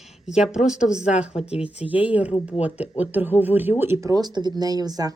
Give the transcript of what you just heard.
Я просто в захваті від цієї роботи. От говорю і просто від неї в захваті.